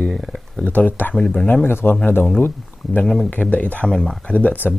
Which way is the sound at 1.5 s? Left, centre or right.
Left.